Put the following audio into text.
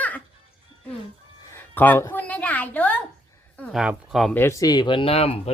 ขอบคุณหลายๆ เด้อ ครับ ขอบ FC เพิ่นนำ